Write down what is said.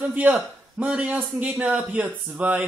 Sind wir mal den ersten Gegner ab hier. 2.